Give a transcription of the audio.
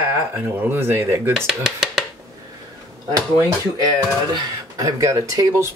I don't want to lose any of that good stuff. I'm going to add, I've got a tablespoon.